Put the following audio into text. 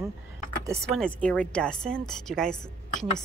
This one is iridescent. Do you guys, can you